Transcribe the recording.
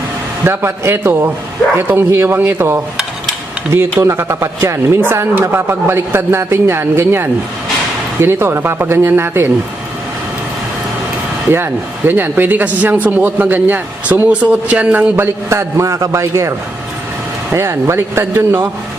Dapat itong hiwang ito, dito nakatapat yan. Minsan, napapagbaliktad natin yan, ganyan. Ganito, napapaganyan natin. Yan, ganyan. Pwede kasi siyang sumuot ng ganyan. Sumusuot yan ng baliktad, mga kabiker. Ayan, baliktad yun, no?